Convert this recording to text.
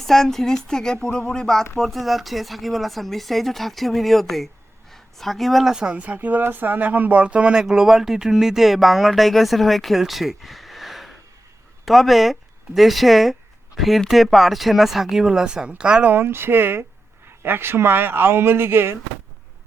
Pakistan series থেকে পুরোপুরি বাদ পড়তে যাচ্ছে সাকিব আল হাসান। বিস্তারিত থাকছে ভিডিওতে। সাকিব আল হাসান এখন বর্তমানে গ্লোবাল টি-20তে বাংলা টাইগার্সের হয়ে খেলছে। তবে দেশে ফিরতে পারছে না সাকিব আল হাসান, কারণ সে একসময় আওয়ামী লীগের।